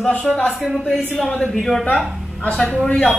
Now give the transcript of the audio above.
দর্শক, আজকের মতো এই ছিল আমাদের ভিডিওটা। আশা করি।